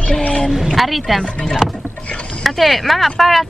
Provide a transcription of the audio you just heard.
Arritëm. Atë, mama, para.